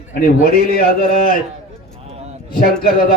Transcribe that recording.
आणि वडील हजर आहेत शंकर दादा.